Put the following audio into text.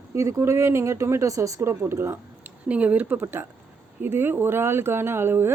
இது கூடவே நீங்கள் டொமேட்டோ சாஸ் கூட போட்டுக்கலாம், நீங்கள் விருப்பப்பட்டால். இது ஒரு ஆளுக்கான அளவு.